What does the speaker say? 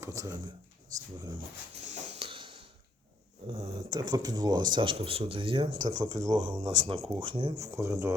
Потребі створимо. Тепла підлога, стяжка всюди є. Тепла підлога у нас на кухні, в коридорі.